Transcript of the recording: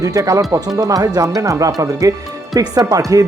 দুইটা কালার পছন্দ না হয় জানবেন, আমরা আপনাদেরকে পিকচার পাঠিয়ে।